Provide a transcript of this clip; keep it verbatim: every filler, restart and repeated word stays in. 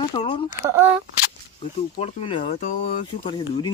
ટોલો હા. તું ઉપડતું ને હવે તો શું કરશે દોરી.